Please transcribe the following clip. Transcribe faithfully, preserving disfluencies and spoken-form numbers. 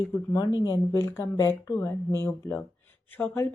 Good morning and welcome back to our new blog. সকাল।